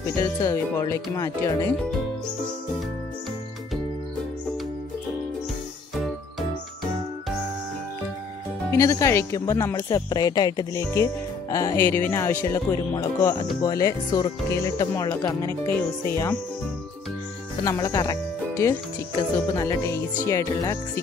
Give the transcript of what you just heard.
പിന്നെ ഒരു സെർവിങ് ബൗളിലേക്ക് മാറ്റുകയാണ്. പിന്നെ ഇത് കഴിക്കുമ്പോൾ നമ്മൾ സെപ്പറേറ്റ് ആയിട്ട് ഇതിലേക്ക് എരിവിന് ആവശ്യമുള്ള കുരുമുളകോ അതുപോലെ സുർക്കയിലിട്ട മുളകോ അങ്ങനെയൊക്കെ യൂസ് ചെയ്യാം. അപ്പോൾ നമ്മൾ correct chicken soup നല്ല ടേസ്റ്റി ആയിട്ടുള്ള.